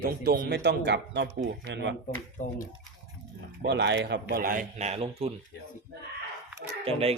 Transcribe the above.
ตรงๆ ไม่ต้องกลับเนาะปู่ แม่นบ่ ตรงๆ บ่หลายครับ บ่หลาย น่าลงทุน จังใด